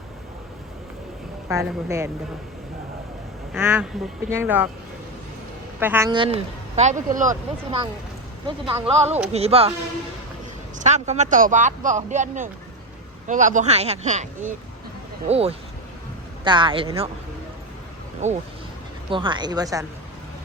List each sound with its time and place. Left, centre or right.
1.5 s speech: centre
3.5 s speech: centre
5.8 s speech: centre
10.8 s speech: right
19.1 s speech: centre